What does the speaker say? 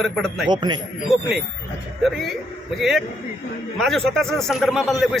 फरक पडत नाही. गोपने. गोपने. तरी म्हणजे एक माझ्या स्वतःच संदर्भामधले.